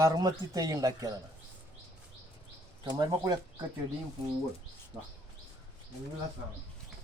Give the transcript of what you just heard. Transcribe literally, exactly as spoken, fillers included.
കർമ്മത്തി തൈ ഉണ്ടാക്കിയതാണ്. ചുമരുമ്മ കൂടെയൊക്കെ ചെടിയും പൂവും. ദാ, എല്ലാ സാധനം.